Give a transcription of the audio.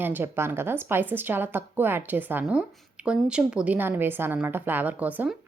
అని చెప్పాను కదా, స్పైసెస్ చాలా తక్కువ యాడ్ చేశాను. కొంచెం పుదీనాని వేసాను అనమాట ఫ్లేవర్ కోసం.